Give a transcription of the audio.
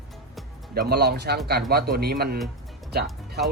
เดี๋ยวมาลองชั่งกันว่าตัวนี้มันจะเท่า